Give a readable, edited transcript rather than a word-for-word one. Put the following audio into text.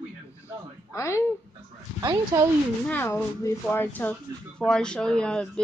I can tell you now before I show you how to.